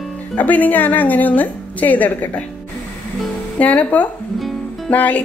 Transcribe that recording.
അപ്പോൾ ഇനി ഞാൻ അങ്ങനെ ഒന്ന് ചെയ്തെടുക്കട്ടെ. ഞാനിപ്പോൾ നാളി.